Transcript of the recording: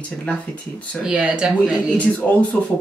And laugh at it. So yeah, definitely. It is also for